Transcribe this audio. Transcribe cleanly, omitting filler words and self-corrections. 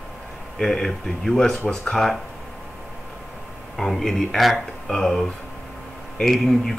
If the U.S. was caught in the act of aiding